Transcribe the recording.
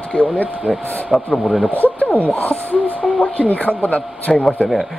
けようねってね、やったらもうね、こっちももう外さんわけにいかんくなっちゃいましてね。